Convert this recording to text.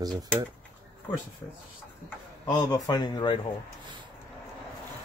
Does it fit? Of course it fits. All about finding the right hole.